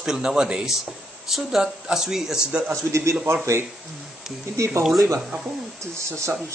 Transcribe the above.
Nowadays, so that as we develop our faith, hindi pa huli ba? Ako, sa